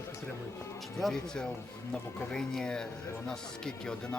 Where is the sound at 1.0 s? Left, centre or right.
Centre.